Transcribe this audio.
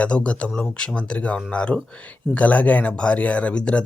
యాదవ్ గతంలో ముఖ్యమంత్రిగా ఉన్నారు. ఇంకా అలాగే ఆయన భార్య రవీంద్ర.